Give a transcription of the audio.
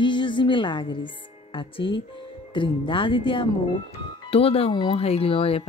Prodígios e milagres. A ti, Trindade de amor, toda honra e glória.